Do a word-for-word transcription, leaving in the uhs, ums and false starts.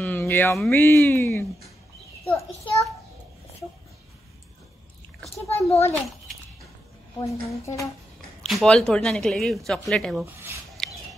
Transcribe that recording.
Yummy. तो इसके इसके पास बॉल है, बॉल चलो। बॉल थोड़ी ना निकलेगी, चॉकलेट है वो।